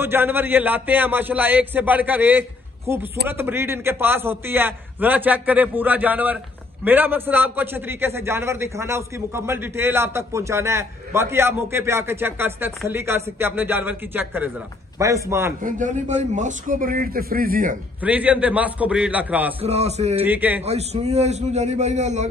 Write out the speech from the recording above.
जानवर ये लाते हैं माशाल्लाह, एक से बढ़कर एक खूबसूरत ब्रीड इनके पास होती है। जरा चेक करें पूरा जानवर। मेरा मकसद आपको अच्छे तरीके से जानवर दिखाना, उसकी मुकम्मल डिटेल आप तक पहुंचाना है। बाकी आप मौके पे आके चेक कर सकते हैं, तसल्ली कर सकते हैं अपने जानवर की। चेक करें जरा भाई उस्मान। जानी भाई, मास्को ब्रीड ते फ्रीजियन। फ्रीजियन ते मास्को ब्रीड दा क्रॉस। क्रॉस है। ठीक है। आज सुई है इसनु जानी भाई ना।